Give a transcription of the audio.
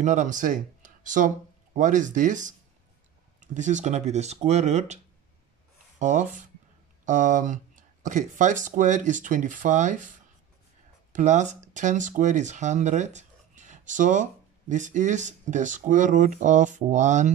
You know what I'm saying? So what is this? This is going to be the square root of, okay, 5 squared is 25 plus 10 squared is 100. So this is the square root of 1.